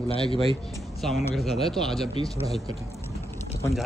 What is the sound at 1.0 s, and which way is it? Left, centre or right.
A man's voice, centre.